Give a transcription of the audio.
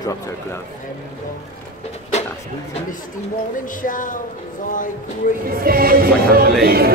Dropped her glove. That's Misty morning showers I breathe. I can't believe.